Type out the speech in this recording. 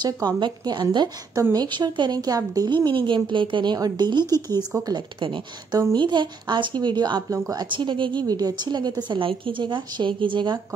Combat के अंदर। तो मेक श्योर करें कि आप daily mini game play करें और डेली की कीज़ को कलेक्ट करें। तो उम्मीद है आज की वीडियो आप लोगों को अच्छी लगेगी। वीडियो अच्छी लगे तो इसे लाइक कीजिएगा, शेयर कीजिएगा।